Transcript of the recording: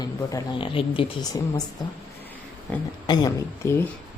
Bottle અહીંયા રાખી દીધી છે મસ્ત, અને અહીંયા મૂકી દેવી.